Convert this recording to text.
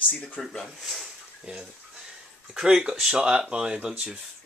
See the Kroot run? Yeah. The Kroot got shot at by a bunch of